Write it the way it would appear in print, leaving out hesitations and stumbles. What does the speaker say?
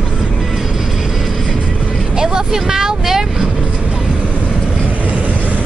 Eu vou filmar o meu irmão.